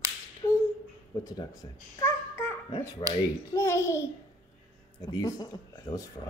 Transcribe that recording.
What's the duck say? That's right. Are those frogs?